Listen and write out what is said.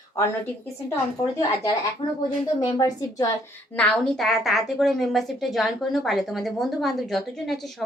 All নোটিফিকেশানটা on করে দিও। আর যারা এখনও পর্যন্ত মেম্বারশিপ জয়েন নাওনি, তারা তাড়াতাড়ি করে মেম্বারশিপটা জয়েন করে নাও, পারলে তোমাদের বন্ধু বান্ধব যতজন আছে।